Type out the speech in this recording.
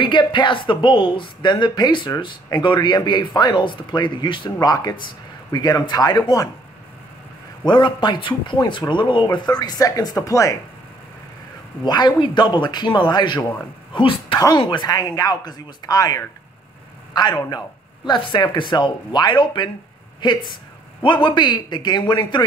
We get past the Bulls, then the Pacers, and go to the NBA Finals to play the Houston Rockets. We get them tied at 1. We're up by 2 points with a little over 30 seconds to play. Why we double Akeem Olajuwon, whose tongue was hanging out because he was tired? I don't know. Left Sam Cassell wide open, hits what would be the game-winning three.